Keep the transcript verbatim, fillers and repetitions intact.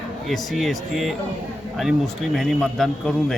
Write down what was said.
S C, S T आणि मुस्लिम ह्यांनी मतदान करू नये.